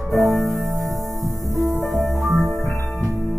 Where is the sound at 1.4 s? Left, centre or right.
Right.